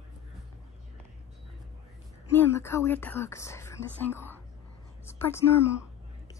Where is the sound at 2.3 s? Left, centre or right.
Centre.